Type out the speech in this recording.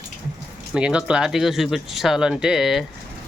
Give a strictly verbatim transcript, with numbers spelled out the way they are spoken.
మీకు ఇంకా క్లారిటీగా చూపించాలంటే.